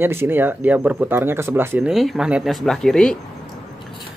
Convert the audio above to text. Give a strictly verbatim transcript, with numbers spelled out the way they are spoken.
Di sini ya, dia berputarnya ke sebelah sini, magnetnya sebelah kiri.